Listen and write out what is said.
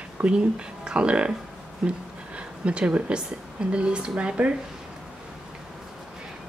Green color materials. And this rubber.